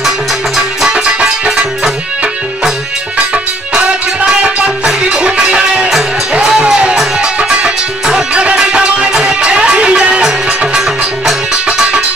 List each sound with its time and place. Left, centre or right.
0.6 s music: centre
4.4 s music: centre